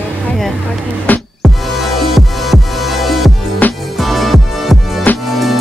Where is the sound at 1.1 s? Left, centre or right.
Left.